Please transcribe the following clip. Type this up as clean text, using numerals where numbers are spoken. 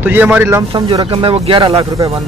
तो ये हमारी लमसम जो रकम है वो 11 लाख रुपए बन।